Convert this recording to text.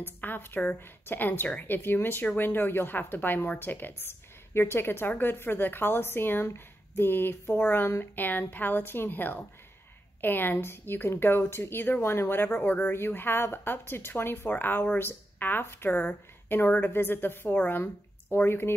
After to enter. If you miss your window, you'll have to buy more tickets. Your tickets are good for the Colosseum, the Forum, and Palatine Hill. And you can go to either one in whatever order. You have up to 24 hours after in order to visit the Forum, or you can